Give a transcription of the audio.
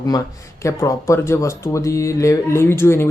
કે પ્રોપર જે વસ્તુ બધી લેવી જોઈએ ને.